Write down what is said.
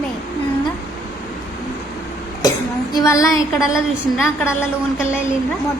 ఇంకా ఇవల్ల ఇక్కడల్లా చూసిండ్రా, అక్కడల్లా లోన్కల్లా వెళ్ళిండ్రా?